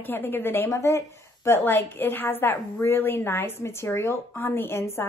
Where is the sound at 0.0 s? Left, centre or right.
Left.